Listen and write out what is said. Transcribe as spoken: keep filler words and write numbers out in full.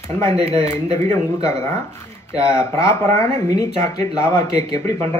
நண்பா, இந்த இந்த இந்த வீடியோ உங்களுக்காக தான். ப்ராப்பரான mini chocolate lava cake எப்படி பண்ணுற.